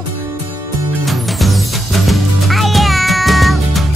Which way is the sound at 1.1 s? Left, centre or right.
Centre.